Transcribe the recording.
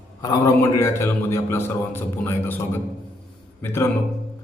राम राम मंडळी, या चॅनलमध्ये आपल्या सर्वांचं पुन्हा एकदा स्वागत. मित्रांनो.